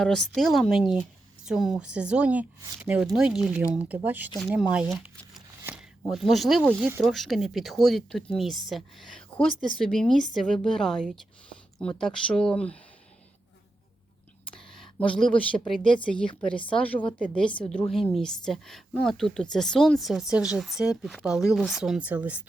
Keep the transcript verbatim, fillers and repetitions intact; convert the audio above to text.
Ростила мені в цьому сезоні не одної ділянки, бачите, немає. От, можливо, їй трошки не підходить тут місце. Хости собі місце вибирають. От, так що, можливо, ще прийдеться їх пересаджувати десь у друге місце. Ну, а тут оце сонце, оце вже це підпалило сонце листок.